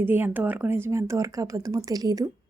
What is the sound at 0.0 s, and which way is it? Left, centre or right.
Speech, centre.